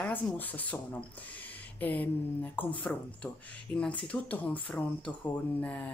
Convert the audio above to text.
Erasmus sono confronto, innanzitutto confronto con